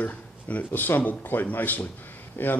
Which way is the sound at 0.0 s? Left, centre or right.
Left.